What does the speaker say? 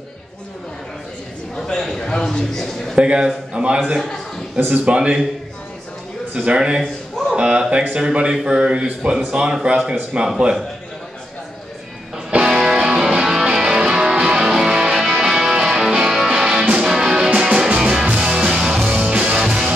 Hey guys, I'm Isaac. This is Bundy. This is Ernie. Thanks to everybody for who's putting this on and for asking us to come out and play.